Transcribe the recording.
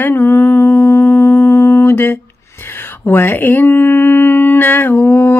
لعنود وإنه.